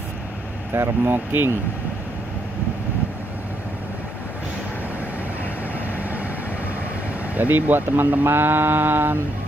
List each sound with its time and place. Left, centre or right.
0.7 s speech: right
7.3 s speech: right